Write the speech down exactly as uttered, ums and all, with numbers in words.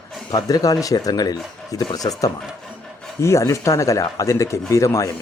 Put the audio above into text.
ഭദ്രകാളി ക്ഷേത്രങ്ങളിൽ ഇത് പ്രശസ്തമാണ്. ഈ അനുഷ്ഠാന കല അതിന്റെ ഗംഭീരമായ.